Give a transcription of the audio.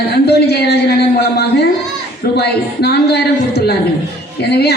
அந்தோணி ஜெயராஜன் அண்ணன் மூலமாக ரூபாய் 4000 கொடுத்துள்ளார்கள். எனவே.